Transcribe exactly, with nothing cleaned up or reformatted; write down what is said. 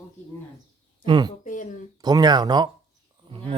กินนั่น อืม บ่เป็น ผมยาวเนาะ